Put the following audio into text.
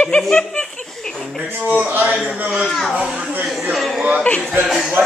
Gay and Mexican. Well, I ain't even gonna let you come home for Thanksgiving, boy. It's gonna be what?